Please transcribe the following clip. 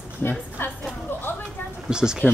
Yeah. Mrs. Kim.